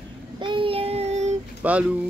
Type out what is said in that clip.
Balou.